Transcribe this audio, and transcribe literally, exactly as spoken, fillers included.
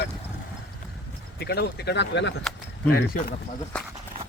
तिकडं बघ, तिकडं राहतोय ना आता. हम्म. Direct shirt.